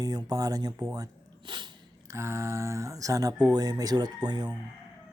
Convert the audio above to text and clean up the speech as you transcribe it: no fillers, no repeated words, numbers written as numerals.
Yung pangalan niyo po at sana po ay maisulat po yung.